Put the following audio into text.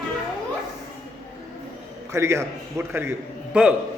खाली घ्या हात, बोट खाली घे. ब.